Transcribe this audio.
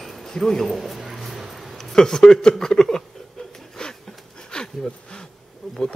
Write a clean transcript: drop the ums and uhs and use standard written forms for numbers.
広いよ、ここ。そういうところは。今、ボタ